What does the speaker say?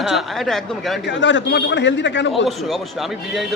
হ্যাঁ, এটা একদম গ্যারান্টি। আচ্ছা, তোমার দোকানে হেলদিটা কেন বলছো? অবশ্যই অবশ্যই, আমি বিরিয়ানিতে।